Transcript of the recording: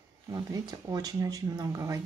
Вот видите, очень-очень много водички.